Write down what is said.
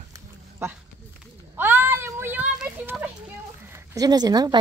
Chứ nó chỉ nó.